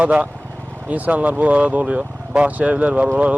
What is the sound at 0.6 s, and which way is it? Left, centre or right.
Speech, right.